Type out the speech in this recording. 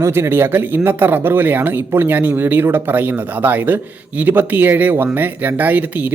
മനോജ് നെടിയാക്കൽ. ഇന്നത്തെ റബ്ബർ വിലയാണ് ഇപ്പോൾ ഞാൻ ഈ വീഡിയോയിലൂടെ പറയുന്നത്. അതായത് 27/1/2025.